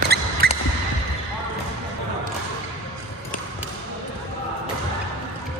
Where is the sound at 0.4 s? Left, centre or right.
Right.